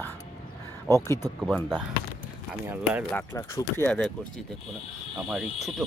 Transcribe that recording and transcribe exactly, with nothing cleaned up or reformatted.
অকৃতজ্ঞ বান্দা। আমি আল্লাহর লাখ লাখ শুকরিয়া আদায় করছি। দেখুন, আমার এই ছোটো।